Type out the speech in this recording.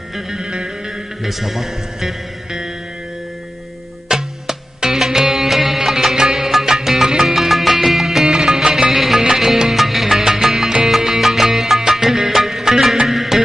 Yaşamak bitti.